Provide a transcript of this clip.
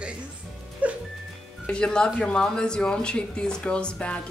If you love your mamas, you won't treat these girls badly.